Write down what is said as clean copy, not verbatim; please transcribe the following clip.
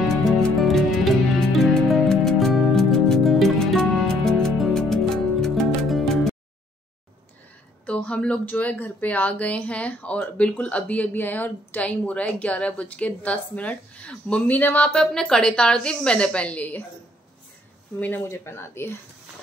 तो हम लोग जो है घर पे आ गए हैं और बिल्कुल अभी अभी आए हैं और टाइम हो रहा है 11:10। मम्मी ने वहाँ पे अपने कड़े तार दिए, मैंने पहन लिए, मम्मी ने मुझे पहना दिए।